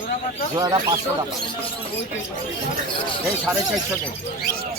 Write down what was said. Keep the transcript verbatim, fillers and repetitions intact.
জোড়াটা পাঁচশো টাকা। এই সাড়ে চারশো।